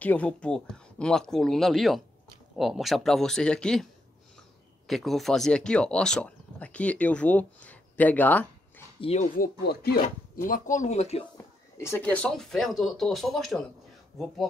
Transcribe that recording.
Aqui eu vou pôr uma coluna ali, ó. Ó, mostrar pra vocês aqui. O que é que eu vou fazer aqui, ó. Ó só. Aqui eu vou pegar e eu vou pôr aqui, ó, uma coluna aqui, ó. Esse aqui é só um ferro, tô só mostrando. Vou pôr uma